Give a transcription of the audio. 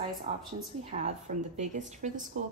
Size options we have, from the biggest for the school